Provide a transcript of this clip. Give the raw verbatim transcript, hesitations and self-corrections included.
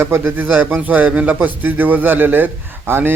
पद्धतीचं आहे, पण सोयाबीनला पस्तीस दिवस झालेले आहेत आणि.